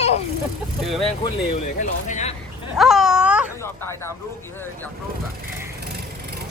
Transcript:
เจอแม่งโคตรเลวเลยแค่ร้องแค่นี้ โอ้โห ต้องยอมตายตามลูกดิเธออยากลูกอ่ะ